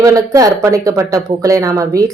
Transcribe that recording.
இறைவனுக்கு அர்ப்பணிக்கப்பட்ட பூக்களை நாம் வீட்டில்.